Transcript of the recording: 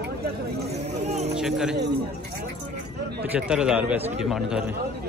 Check करें, 75,000 रुपये इसकी डिमांड कर रहे हैं।